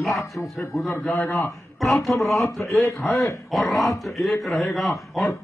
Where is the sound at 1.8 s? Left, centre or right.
Centre.